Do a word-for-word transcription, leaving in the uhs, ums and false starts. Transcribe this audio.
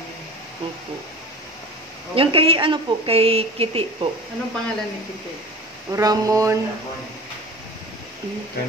Opo. Yung kay ano po, kay Kitty po. Anong pangalan ni Kitty? Ramon. Kay